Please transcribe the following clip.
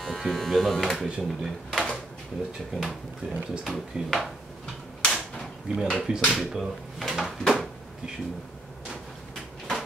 Okay, we are not doing operation today. We're just checking if the hamster is still okay. Give me another piece of paper, another piece of tissue.